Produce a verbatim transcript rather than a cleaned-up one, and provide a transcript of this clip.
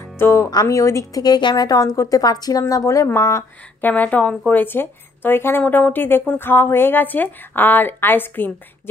তো আমি ওই দিক থেকে ক্যামেরাটা অন করতে পারছিলাম না বলে মা ক্যামেরাটা অন করেছে। তো এখানে মোটামুটি দেখুন খাওয়া হয়ে গেছে। আর আইসক্রিম।